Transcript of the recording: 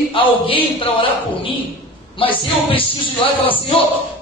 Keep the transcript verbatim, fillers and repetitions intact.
Alguém para orar por mim, mas eu preciso ir lá e falar: Senhor,